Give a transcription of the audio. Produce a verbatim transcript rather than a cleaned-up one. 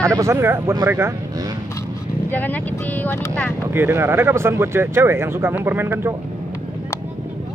Ada pesan nggak buat mereka? Jangan nyakiti wanita. Oke, dengar. Adakah pesan buat cewek yang suka mempermainkan cowok?